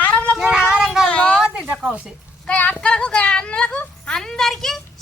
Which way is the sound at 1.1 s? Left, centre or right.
Centre.